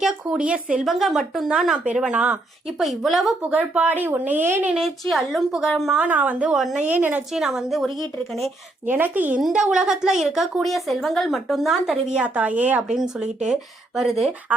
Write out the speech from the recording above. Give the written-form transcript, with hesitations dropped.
கூடிய செல்வங்க மட்டும்தான் நான் பெறுவனா? இப்போ இவ்வளவு புகழ்பாடி உன்னையே நினைச்சு அல்லும் புகழமா நான் வந்து உன்னையே நினைச்சு நான் வந்து உருகிட்டு இருக்கனே, எனக்கு இந்த உலகத்துல இருக்கக்கூடிய செல்வங்கள் மட்டும்தான் தருவியா தாயே அப்படின்னு சொல்லிட்டு வருது.